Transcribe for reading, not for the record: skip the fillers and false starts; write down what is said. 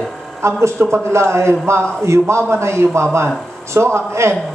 Ang gusto pa nila ay yumaman ay yumaman. So, ang end,